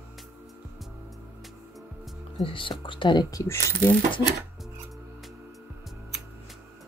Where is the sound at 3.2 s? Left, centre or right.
Left.